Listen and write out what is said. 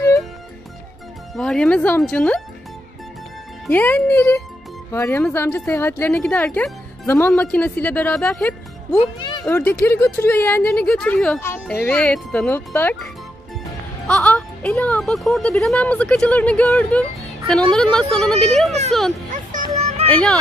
Varyemez amcanın yeğenleri. Varyemez amca seyahatlerine giderken zaman makinesiyle beraber hep bu ördekleri götürüyor, yeğenlerini götürüyor. Evet, Donald Duck. Aa, Ela bak orada Bremen mızıkacılarını gördüm. Sen onların masalını biliyor musun? Ela.